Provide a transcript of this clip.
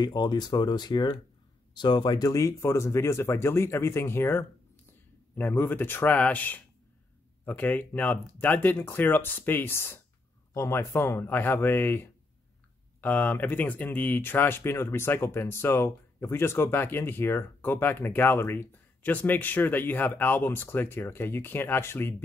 All these photos here. So if I delete photos and videos, if I delete everything here and I move it to trash, okay, now that didn't clear up space on my phone. I have a, everything's in the trash bin or the recycle bin. So if we just go back into here, go back in the gallery, just make sure that you have albums clicked here, okay? You can't actually